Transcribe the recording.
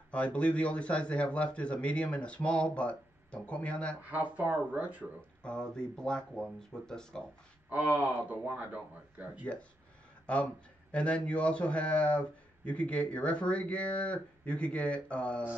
I believe the only size they have left is a medium and a small, but don't quote me on that. How far retro? The black ones with the skull. Oh, the one I don't like. Gotcha. Yes. And then you also have, you could get your referee gear. You could get